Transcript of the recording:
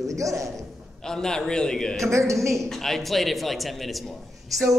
Really good at it. I'm not really good. Compared to me. I played it for like 10 minutes more. So.